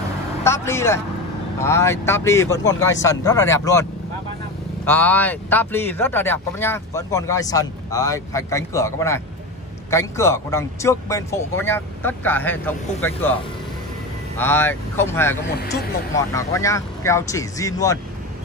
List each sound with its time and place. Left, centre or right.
0.4 s speech: centre
4.8 s speech: centre
14.4 s speech: centre
15.4 s speech: left
16.3 s speech: centre